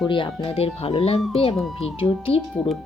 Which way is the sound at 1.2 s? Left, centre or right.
Centre.